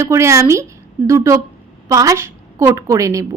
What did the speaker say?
করে আমি দুটো পাশ কোট করে নেব।